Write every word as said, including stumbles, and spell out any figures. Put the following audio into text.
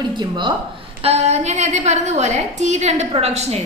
പിടിക്കുമ്പോൾ ഞാൻ നേരത്തെ പറഞ്ഞതുപോലെ ടി രണ്ട് പ്രൊഡക്ഷൻ.